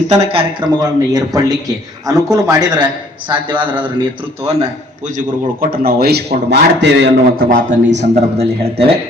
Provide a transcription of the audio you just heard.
ಚಿಂತನ ಕಾರ್ಯಕ್ರಮಗಳನ್ನು ಏರ್ಪಡಲಿಕ್ಕೆ ಅನುಕೂಲ ಮಾಡಿದರೆ, ಸಾಧ್ಯವಾದರೆ ಅದರ ನೇತೃತ್ವವನ್ನು ಪೂಜ್ಯ ಗುರುಗಳು ಕೊಟ್ಟು ನಾವು ವಹಿಸಿಕೊಂಡು ಮಾಡ್ತೇವೆ ಅನ್ನುವಂಥ ಮಾತನ್ನು ಈ ಸಂದರ್ಭದಲ್ಲಿ ಹೇಳ್ತೇವೆ.